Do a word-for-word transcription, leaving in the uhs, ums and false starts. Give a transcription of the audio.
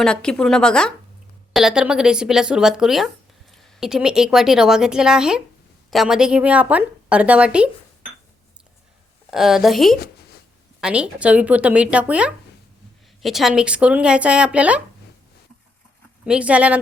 नक्की पूर्ण बघा. चला तर मग रेसिपीला सुरुवात करूया. इथे मी एक वाटी रवा घेतलेला आहे. त्यामध्ये घेऊया आपण अर्धा वाटी दही आणि चवीपुरतं मीठ टाकूया. हे छान मिक्स करून घ्यायचं आहे आपल्याला. मिक्स झाल्यानंतर.